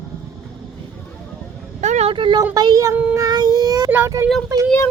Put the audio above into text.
แล้วเราจะลงไปยังไง เราจะลงไปยัง